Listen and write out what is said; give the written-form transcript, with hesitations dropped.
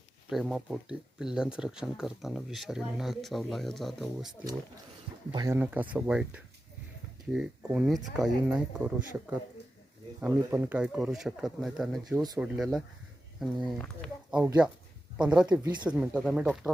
प्रेमापोटी पिल्ल्यांचं रक्षण करताना विषारी नाग चावला या जाधव वस्तीवर. भयानक असं वाईट की कोणीच काही नाही करू शकत, आम्ही पण काय करू शकत नाही. त्याने जीव सोडलेला आहे आणि अवघ्या 15 ते 20च मिनिटात आम्ही डॉक्टर.